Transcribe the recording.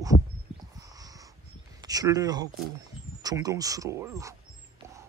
신뢰하고 존경스러워요.